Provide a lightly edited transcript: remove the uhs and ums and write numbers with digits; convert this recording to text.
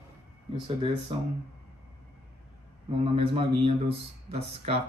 E os CDs vão na mesma linha das capas.